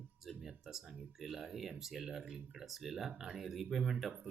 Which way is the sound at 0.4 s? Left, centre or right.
Centre.